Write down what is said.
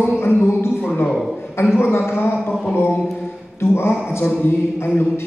An lawm duh fawn lo. An ruahnak kha pakpalawng tu ah a cang i an lungthin.